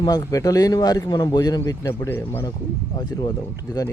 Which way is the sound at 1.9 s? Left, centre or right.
Left.